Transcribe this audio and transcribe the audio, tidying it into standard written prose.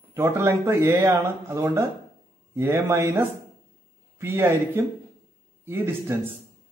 Total length A ആണ്, അതുകൊണ്ട് A minus P ആയിരിക്കും ഈ ഡിസ്റ്റൻസ്.